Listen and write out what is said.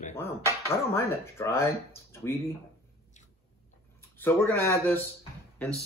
Wow, I don't mind that. It's dry, it's wheaty. So we're gonna add this and